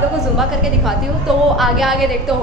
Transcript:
लोगों को जुम्बा करके दिखाती हूँ, तो वो आगे आगे देखते हो।